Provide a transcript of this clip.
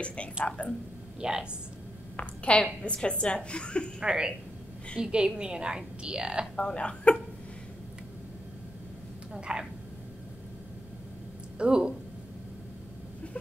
Things happen. Yes. Okay. Miss Krista. All right. You gave me an idea. Oh no. Okay. Ooh.